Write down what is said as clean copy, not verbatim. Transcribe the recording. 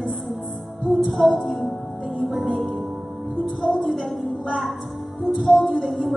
Innocence? Who told you that you were naked? Who told you that you lacked? Who told you that you were